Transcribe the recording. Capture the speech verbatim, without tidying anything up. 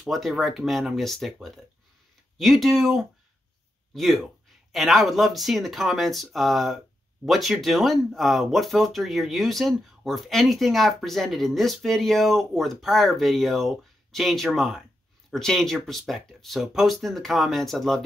What they recommend, I'm gonna stick with it. You do you. And I would love to see in the comments uh, what you're doing, uh, what filter you're using, or if anything I've presented in this video or the prior video changed your mind or change your perspective. So post in the comments. I'd love to.